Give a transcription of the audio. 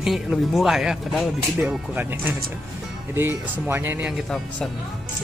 Ini lebih murah ya, padahal lebih gede ukurannya. Jadi semuanya ini yang kita pesan.